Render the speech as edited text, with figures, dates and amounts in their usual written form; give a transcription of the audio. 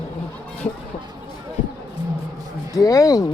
Dang.